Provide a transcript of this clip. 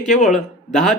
केवळ 10.